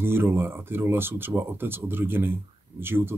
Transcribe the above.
Role a ty role jsou třeba otec od rodiny, žiju to.